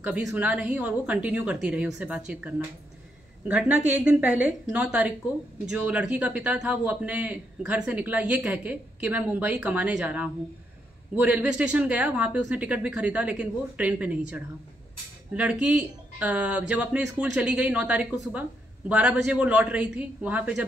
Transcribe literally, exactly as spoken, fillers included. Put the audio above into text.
कभी सुना नहीं और वो कंटिन्यू करती रही उससे बातचीत करना। घटना के एक दिन पहले नौ तारीख को जो लड़की का पिता था वो अपने घर से निकला ये कह के कि मैं मुंबई कमाने जा रहा हूँ। वो रेलवे स्टेशन गया, वहाँ पे उसने टिकट भी खरीदा, लेकिन वो ट्रेन पे नहीं चढ़ा। लड़की जब अपने स्कूल चली गई नौ तारीख को सुबह बारह बजे वो लौट रही थी, वहाँ पे जब।